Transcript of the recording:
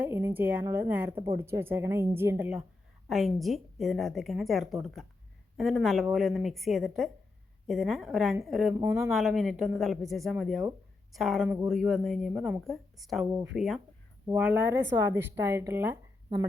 ഇനിയും ചെയ്യാനുള്ളത് നേരത്തെ പൊടിച്ച് വെച്ചേക്കണ ഇഞ്ചി ഉണ്ടല്ലോ, ആ ഇഞ്ചി ഇതിന്റെ അകത്തേക്ക് അങ്ങ് ചേർത്ത് കൊടുക്കുക. എന്നിട്ട് നല്ലപോലെ ഒന്ന് മിക്സ് ചെയ്തിട്ട് ഇതിനെ ഒരു 3-4 മിനിറ്റ് ഒന്ന് തിളപ്പിച്ച് വെച്ചാൽ മതിയാവും. ചാറൊന്ന് കുറുകി വന്നു കഴിയുമ്പോൾ നമുക്ക് സ്റ്റൗ ഓഫ് ചെയ്യാം. വളരെ സ്വാദിഷ്ടമായിട്ടുള്ള നമ്മുടെ